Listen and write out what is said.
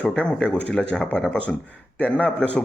छोट्या मोठ्या गोष्टीला चहापानापासून त्यांना आपल्यासोबत.